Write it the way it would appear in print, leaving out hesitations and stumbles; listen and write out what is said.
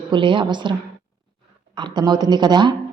చెప్పులే అవసరం. అర్థమవుతుంది కదా?